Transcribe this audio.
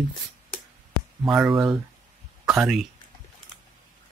Marvel Curry.